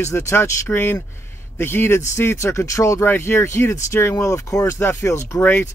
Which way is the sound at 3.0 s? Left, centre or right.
Left.